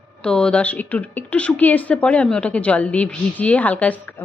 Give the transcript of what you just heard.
তো একটু একটু শুকিয়ে এসছে পরে আমি ওটাকে জল দিয়ে ভিজিয়ে হালকা।